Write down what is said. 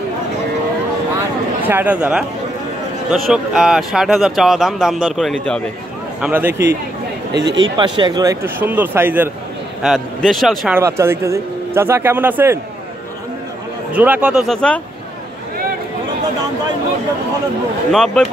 60,000। হ্যাঁ দর্শক, 60,000 চাওয়া দাম, দাম দর করে নিতে হবে। আমরা দেখি এই যে এই পাশে এক জোড়া একটু সুন্দর সাইজের দেশাল ষাঁড় বাচ্চা দেখতেছি। চাচা কেমন আছেন? জোড়া কত চাচা? 90।